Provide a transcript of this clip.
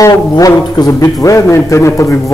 говорим тук за битове? Предния път ви